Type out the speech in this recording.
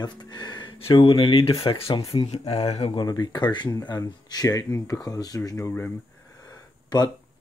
So when I need to fix something, I'm going to be cursing and shouting because there's no room. But